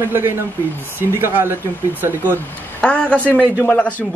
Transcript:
Naglagay ng feeds, hindi kakalat yung feeds sa likod. Ah, kasi medyo malakas yung